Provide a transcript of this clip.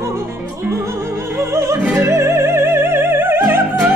(no speech)